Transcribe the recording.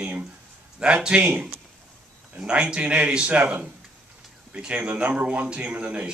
That team in 1987 became the number one team in the nation.